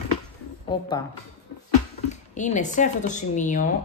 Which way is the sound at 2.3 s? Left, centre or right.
Left.